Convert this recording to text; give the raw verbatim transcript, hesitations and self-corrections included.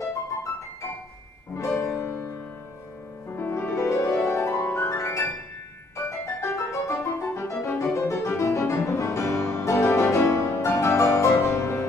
(no speech)